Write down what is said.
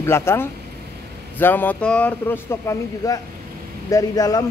Belakang Zal Motor, terus stok kami juga dari dalam.